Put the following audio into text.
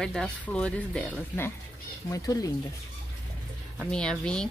Guardar as flores delas, né? Muito lindas. A minha vinca.